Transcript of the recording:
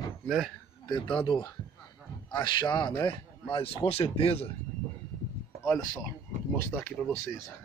Né? Tentando achar, né? Mas com certeza, olha só, vou mostrar aqui pra vocês.